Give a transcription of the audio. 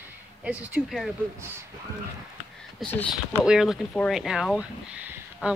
This is two pair of boots. This is what we are looking for right now.